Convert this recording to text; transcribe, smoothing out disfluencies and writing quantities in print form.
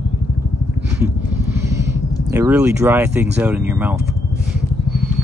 They really dry things out in your mouth.